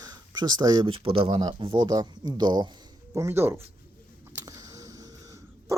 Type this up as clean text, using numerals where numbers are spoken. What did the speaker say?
Przestaje być podawana woda do pomidorów.